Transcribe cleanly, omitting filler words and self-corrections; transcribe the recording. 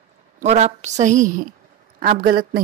और आप सही हैं, आप गलत नहीं।